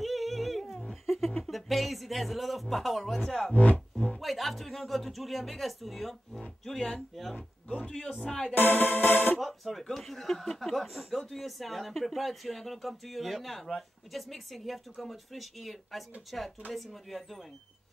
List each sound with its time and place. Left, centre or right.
0.0 s wild animals: centre
1.0 s a sound: centre
1.4 s speech: centre
3.5 s speech: left
3.9 s music: centre
4.2 s speech: centre
7.7 s speech: centre
8.5 s music: left
9.4 s speech: centre